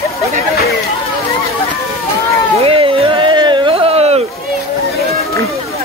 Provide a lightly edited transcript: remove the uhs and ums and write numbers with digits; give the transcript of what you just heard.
Woi, woi, woi.